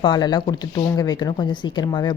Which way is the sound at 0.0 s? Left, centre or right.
Centre.